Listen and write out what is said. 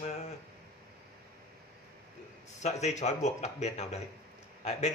sợi dây trói buộc đặc biệt nào đấy. Đấy, bên.